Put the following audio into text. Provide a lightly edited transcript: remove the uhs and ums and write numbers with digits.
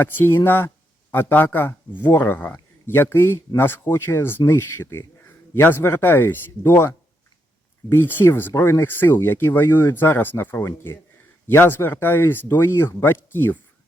Інформаційна атака ворога, який нас хоче знищити. Я звертаюсь до бійців Збройних сил, які воюють зараз на фронті. Я звертаюсь до їх батьків.